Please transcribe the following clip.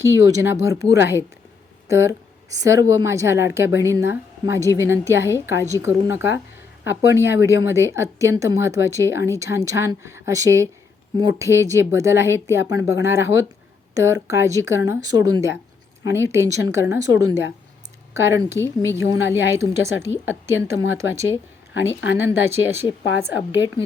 की योजना भरपूर आहेत. तर सर्व माझ्या लाडक्या बहिणींना माझी विनंती आहे, काळजी करू नका. आपण या व्हिडिओमध्ये अत्यंत महत्त्वाचे आणि छान छान असे मोठे जे बदल आहेत ते आपण बघणार आहोत. तर काळजी करणं सोडून द्या आणि टेन्शन करणं सोडून द्या, कारण की मी घेऊन आली आहे तुमच्यासाठी अत्यंत महत्त्वाचे आणि आनंदाचे असे 5 अपडेट मी.